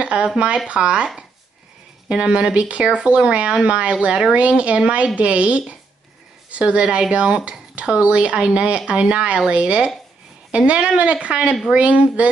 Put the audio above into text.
Of my pot, and I'm going to be careful around my lettering and my date so that I don't totally annihilate it. And then I'm going to kind of bring